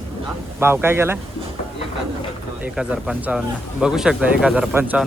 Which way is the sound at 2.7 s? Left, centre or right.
Centre.